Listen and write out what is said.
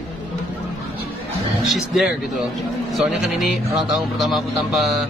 She's there gitu loh. Soalnya kan ini ulang tahun pertama aku tanpa.